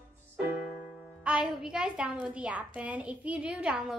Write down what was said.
I hope you guys download the app, and if you do download